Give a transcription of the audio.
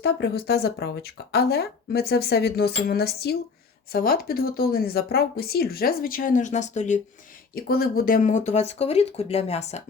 Пригуста заправочка. Але ми це все відносимо на стіл, салат підготовлений, заправку, сіль вже, звичайно ж, на столі. І коли будемо готувати сковорідку для м'яса,